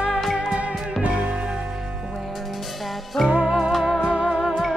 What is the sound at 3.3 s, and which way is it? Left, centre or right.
Music, right.